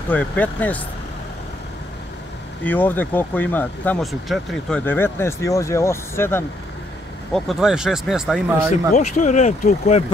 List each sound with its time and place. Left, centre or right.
0.1 s speech: centre
2.6 s speech: centre
7.3 s speech: centre
8.9 s speech: left